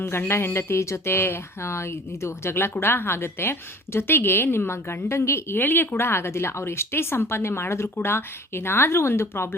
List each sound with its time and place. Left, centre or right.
0.0 s a woman's voice: left